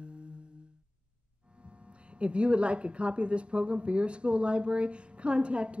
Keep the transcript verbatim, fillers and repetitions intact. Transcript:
If you would like a copy of this program for your school library, contact